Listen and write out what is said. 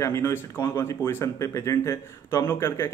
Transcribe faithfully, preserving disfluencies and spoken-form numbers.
Amino acid कौन कौन सी position पे प्रेजेंट है। तो हम लोग क्या।